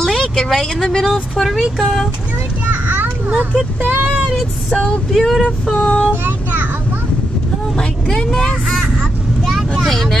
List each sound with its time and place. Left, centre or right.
0.0 s a sound: centre
1.0 s speech: centre
2.7 s children playing: right
3.3 s speech: centre
3.8 s speech: right
4.6 s a sound: left
5.2 s speech: centre
5.7 s child singing: left
6.2 s a sound: right
7.7 s speech: centre
9.8 s vehicle: centre